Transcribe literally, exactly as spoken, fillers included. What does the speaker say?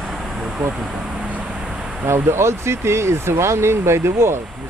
The important one. Now the old city is surrounded by the wall. You